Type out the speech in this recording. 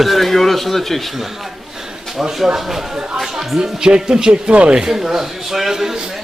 Rengi orasını da çeksinler. Aşağısını. Çektim çektim orayı. Sizin soyadınız ne?